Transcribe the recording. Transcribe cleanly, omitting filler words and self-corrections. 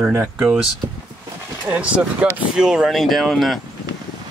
Neck goes. And so I've got fuel running down the